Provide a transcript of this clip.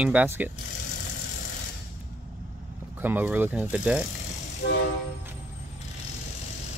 Basket. Come over looking at the deck.